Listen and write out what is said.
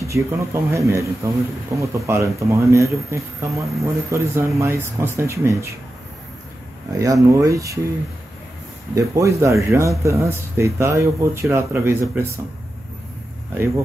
Dia que eu não tomo remédio. Então, como eu tô parando de tomar remédio, eu tenho que ficar monitorizando mais constantemente. Aí à noite, depois da janta, antes de deitar, eu vou tirar outra vez a pressão. Aí eu vou